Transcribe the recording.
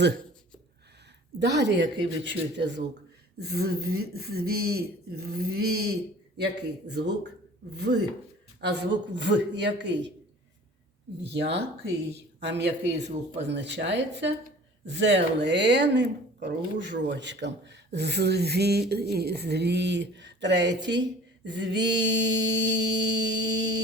Далі який ви чуєте звук? Зві, зві, ві. Який звук? В. А звук В який? М'який. А м'який звук позначається зеленим кружочком. Зві, зві. Третій. Зві.